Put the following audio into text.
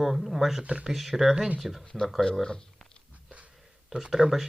Ну, майже 3000 реагентів на Кайлера. Тож треба ще.